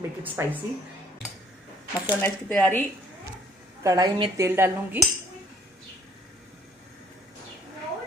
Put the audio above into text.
Make it spicy. Masala rice की तैयारी, कढ़ाई में तेल डालूंगी।